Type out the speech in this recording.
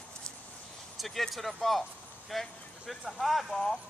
to get to the ball, okay? If it's a high ball,